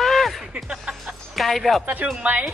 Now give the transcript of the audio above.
ไกลแบบ จะถึงไหม?